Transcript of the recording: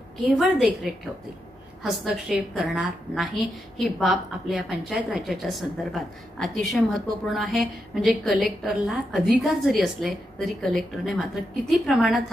केवळ देखरेख ठेवतील, हस्तक्षेप करणार नाही. ही बाब आपल्या पंचायत राज्याच्या संदर्भात अतिशय महत्त्वपूर्ण आहे. म्हणजे कलेक्टरला अधिकार जरी असले तरी कलेक्टरने मात्र किती प्रमाणात